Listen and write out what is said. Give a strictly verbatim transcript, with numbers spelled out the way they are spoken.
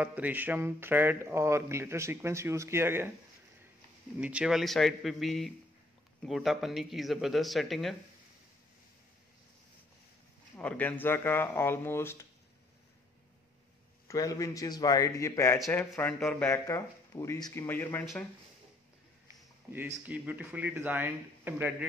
रेशम थ्रेड और glitter sequence use किया गया है। नीचे वाली साइड पे भी गोटा पन्नी की ज़बरदस्त सेटिंग है। ऑर्गेन्जा का almost twelve inches wide ये पैच है फ्रंट और बैक का, पूरी इसकी मेजरमेंट्स हैं। ये इसकी beautifully designed embroidered.